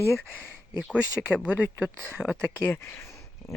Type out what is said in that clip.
Їх, і кущики будуть тут отакі.